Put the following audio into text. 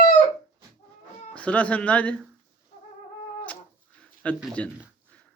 Sıra sende, haydi. Hadi bir canım.